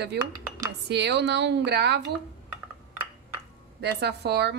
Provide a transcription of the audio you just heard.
Viu? Mas se eu não gravo dessa forma,